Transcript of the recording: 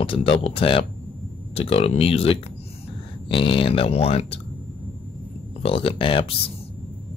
To double tap to go to music, and I want, if I look at apps,